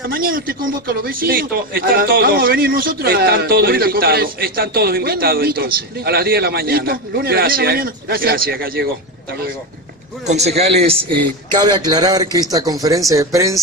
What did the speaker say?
Mañana usted convoca a los vecinos. Listo, están todos. Vamos a venir nosotros. Están todos invitados, están todos invitados entonces. Listo, a las 10 de la mañana. Listo, lunes. Gracias, a las 10 de la mañana. Gracias, Gallego. Hasta luego. Concejales, cabe aclarar que esta conferencia de prensa